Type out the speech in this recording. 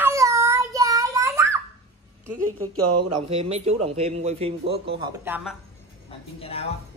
Cái cô đồng phim, mấy chú đồng phim quay phim của cô Hồ Bích Trâm á, chân cha đau á.